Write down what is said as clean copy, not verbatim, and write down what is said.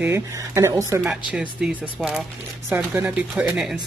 And it also matches these as well. So I'm going to be putting it in.